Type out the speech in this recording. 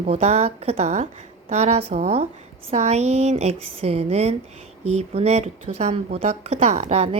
보다 크다. 따라서 sin x는 2분의 루트 3보다 크다라는.